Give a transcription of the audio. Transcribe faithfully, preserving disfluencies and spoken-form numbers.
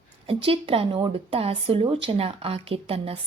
ಚಿತ್ರ ನೋಡುತ್ತಾ ಸುಲೋಚನಾ ಆಕೆ ತನ್ನ.